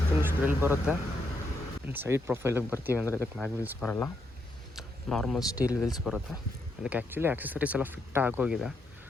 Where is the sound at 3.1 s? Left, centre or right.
Centre.